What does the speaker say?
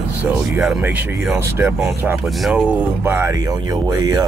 So you got to make sure you don't step on top of nobody on your way up.